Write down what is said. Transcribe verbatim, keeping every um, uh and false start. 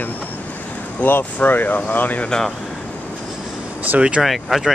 Love froyo. I don't even know. So we drank, I drank.